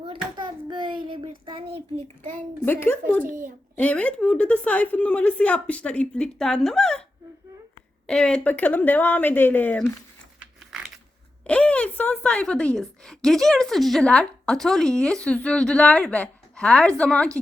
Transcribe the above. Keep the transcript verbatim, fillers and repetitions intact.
Burada da böyle bir tane iplikten sayfa Bakın bu- şeyi yapmış. Evet, burada da sayfa numarası yapmışlar iplikten, değil mi? Hı hı. Evet, bakalım devam edelim. Evet, son sayfadayız. Gece yarısı cüceler atölyeye süzüldüler ve her zamanki